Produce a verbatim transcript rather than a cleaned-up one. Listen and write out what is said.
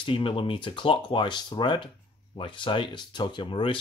millimeter clockwise thread. Like I say, it's the Tokyo Marui.